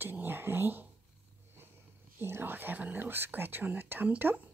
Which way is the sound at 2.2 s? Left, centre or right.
Right.